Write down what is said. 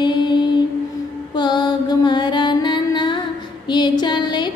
પગ મારા નાના એ ચાલે.